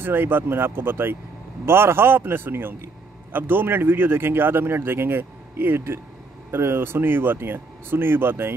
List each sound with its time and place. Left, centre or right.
0.0 s speech: right